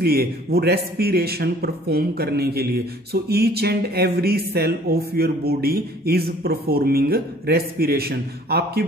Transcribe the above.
लिए? वो respiration perform करने के लिए। So each and every cell of your body is performing respiration. आपकी।